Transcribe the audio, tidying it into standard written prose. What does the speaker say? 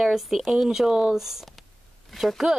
There's the angels, which are good.